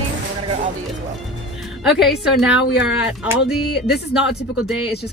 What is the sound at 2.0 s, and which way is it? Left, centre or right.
Speech, centre.